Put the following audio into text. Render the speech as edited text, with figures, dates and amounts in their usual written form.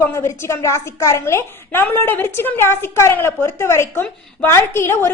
விருச்சிகம் ராசிக்காரங்களே, நம்மளோட விருச்சிகம் ராசிக்காரங்களை பொறுத்த வரைக்கும் வாழ்க்கையில ஒரு